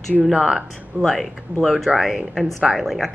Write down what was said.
Do not like blow drying and styling at